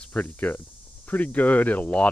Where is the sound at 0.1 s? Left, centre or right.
Left.